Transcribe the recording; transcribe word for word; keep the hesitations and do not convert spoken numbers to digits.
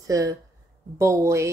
to boy.